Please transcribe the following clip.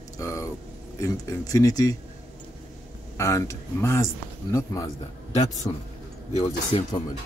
Infiniti, and Mazda, not Mazda, Datsun. They all the same family.